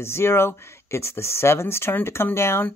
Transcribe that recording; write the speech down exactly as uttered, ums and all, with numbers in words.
Zero. It's the seven's turn to come down.